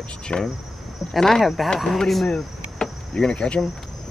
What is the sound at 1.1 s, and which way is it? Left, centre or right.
Speech, centre.